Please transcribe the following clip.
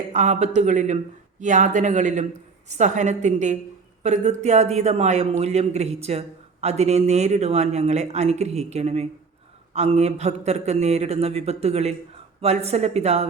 ആപത്തുകളിലും യാതനകളിലും സഹനത്തിന്റെ പ്രകൃത്യാതീതമായ മൂല്യം ഗ്രഹിച്ച് അതിനെ നേരിടുവാൻ ഞങ്ങളെ അനുഗ്രഹിക്കണമേ. അങ്ങേ ഭക്തർക്ക് നേരിടുന്ന വിപത്തുകളിൽ വത്സല പിതാവ്.